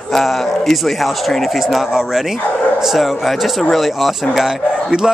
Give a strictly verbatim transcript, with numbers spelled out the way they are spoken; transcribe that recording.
Uh, easily house trained if he's not already. So uh, just a really awesome guy. We'd love